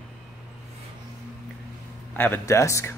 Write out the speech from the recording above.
I have a desk